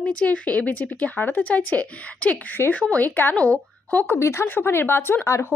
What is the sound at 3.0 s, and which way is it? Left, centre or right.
Speech, left.